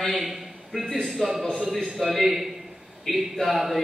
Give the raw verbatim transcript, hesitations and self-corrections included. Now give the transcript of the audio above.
Pritistad Vasatistale Ityadayo.